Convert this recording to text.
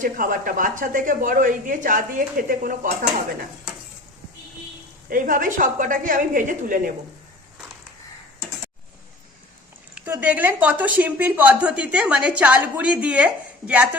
খাবারটা বাচ্চা থেকে বড় এই দিয়ে চা দিয়ে খেতে কোনো কথা হবে না। এইভাবেই সব কটাকে আমি ভেজে তুলে নেব। তো দেখলেন কত সিম্পল পদ্ধতিতে, মানে চাল গুঁড়ি দিয়ে যে এত